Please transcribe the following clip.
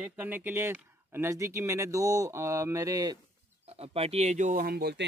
Check करने के लिए नज़दीकी मैंने दो मेरे पार्टी है जो हम बोलते हैं।